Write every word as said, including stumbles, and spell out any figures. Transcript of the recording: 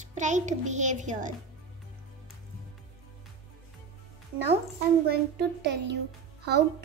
Sprite behavior. Now I am going to tell you how